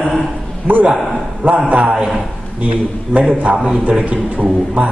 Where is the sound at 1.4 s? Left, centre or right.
Right.